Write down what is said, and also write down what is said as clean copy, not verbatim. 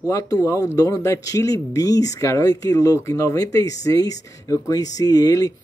O atual dono da Chili Beans, cara. Olha que louco. Em 96 eu conheci ele.